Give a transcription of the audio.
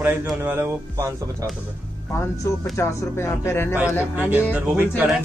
Price जो होने वाला है वो 550 रुपये। 550 रुपये यहाँ पे रहने वाला है। के अंदर वो भी करंट।